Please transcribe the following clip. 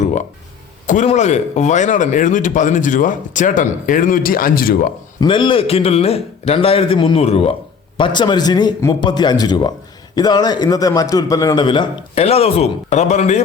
രൂപ. കുരുമുളക് വയനാടൻ 715 രൂപ, ചേട്ടൻ 705 രൂപ. നെല്ല് ക്വിന്റലിന് 2300 രൂപ. പച്ചമരിച്ചീനി 35 രൂപ. ഇതാണ് ഇന്നത്തെ മറ്റു ഉൽപ്പന്നങ്ങളുടെ വില. എല്ലാ ദിവസവും റബ്ബറിന്റെയും